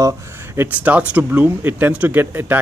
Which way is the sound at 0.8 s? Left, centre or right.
Right.